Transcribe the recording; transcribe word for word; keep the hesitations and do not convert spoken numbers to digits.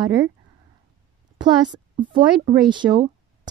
Water plus void ratio.